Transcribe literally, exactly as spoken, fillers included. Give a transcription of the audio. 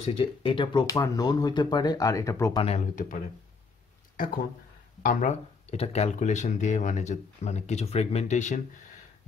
যে এটা প্রোপানন হইতে পারে আর এটা প্রোপানেল হইতে পারে। এখন আমরা এটা ক্যালকুলেশন দিয়ে, মানে যে মানে কিছু ফ্রেগমেন্টেশন।